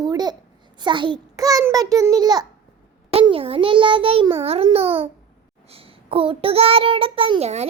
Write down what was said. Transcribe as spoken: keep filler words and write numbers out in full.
ചൂട് സഹിക്കാൻ പറ്റുന്നില്ല. ഞാൻ ഞാനല്ലാതായി മാറുന്നോ? കൂട്ടുകാരോടൊപ്പം ഞാൻ.